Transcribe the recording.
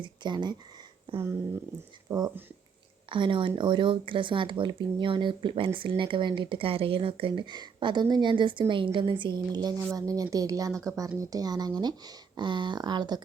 ഇരിക്കുകയാണ്. അപ്പോൾ അവൻ ഓരോ വിക്രസും അതുപോലെ പിന്നെ ഓന് പെൻസിലിനൊക്കെ വേണ്ടിയിട്ട് കരയണൊക്കെ ഉണ്ട്. അപ്പോൾ അതൊന്നും ഞാൻ ജസ്റ്റ് മൈൻഡൊന്നും ചെയ്യുന്നില്ല. ഞാൻ പറഞ്ഞു ഞാൻ തരില്ല എന്നൊക്കെ പറഞ്ഞിട്ട് ഞാനങ്ങനെ ആളതൊക്കെ.